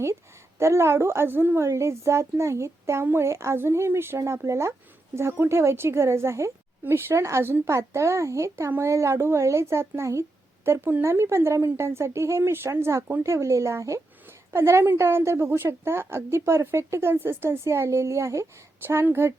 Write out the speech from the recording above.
तर लाडू अजून वळले जात नाहीत, त्यामुळे अजून हे मिश्रण आपल्याला झाकून ठेवायची गरज आहे. मिश्रण अजून पातळ आहे, त्यामुळे लाडू वळले जात नाहीत. तर पुन्हा मी 15 मिनिटांसाठी हे मिश्रण झाकून ठेवलेलं आहे. 15 मिनिटांनंतर बघू शकता, अगदी परफेक्ट कन्सिस्टन्सी आलेली आहे, छान घट्ट.